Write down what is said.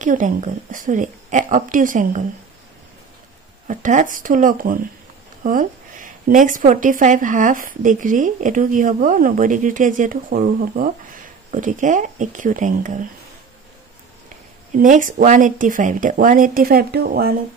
Acute angle, sorry, obtuse angle, অৰ্থাৎ স্থূল কোণ হ'ল। Next 45 half degree, এইটো কি হ'ব? 90 ডিগ্ৰীতকৈ যিহেতু সৰু হ'ব, গতিকে acute angle. Next 185। এতিয়া 185টো ওৱান।